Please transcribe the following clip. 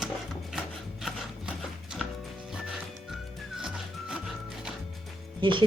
Yeşil.